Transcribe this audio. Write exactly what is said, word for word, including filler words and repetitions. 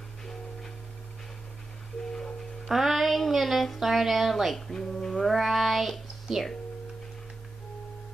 I'm gonna start it like right here.